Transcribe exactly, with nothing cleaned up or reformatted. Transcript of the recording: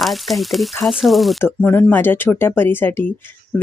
आज काहीतरी खास हवं होतं, म्हणून माझ्या छोट्या परीसाठी.